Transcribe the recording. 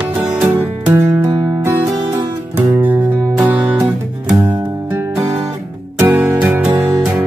(no speech)